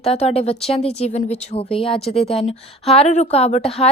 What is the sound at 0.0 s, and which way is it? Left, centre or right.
A woman's voice, left.